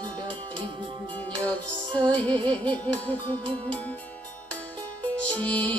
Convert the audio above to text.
핀 엽서에.